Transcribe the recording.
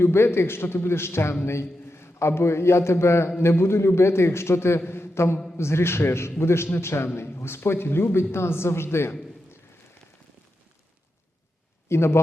Любити, якщо ти будеш чемний, або я тебе не буду любити, якщо ти там згрішиш, будеш нечемний. Господь любить нас завжди. І набагато